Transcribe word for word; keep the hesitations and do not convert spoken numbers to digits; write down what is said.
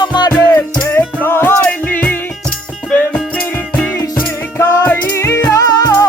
আমারে শেখাইলি, প্রেম প্রীতি শিখাইয়া।